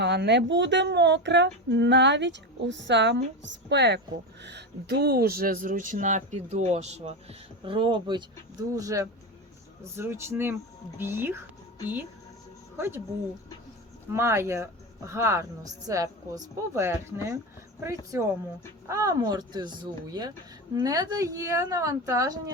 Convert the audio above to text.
Не буде мокра навіть у саму спеку. Дуже зручна підошва. Робить дуже зручним біг і ходьбу. Має гарну сцепку з поверхнею, при цьому амортизує, не дає навантаження.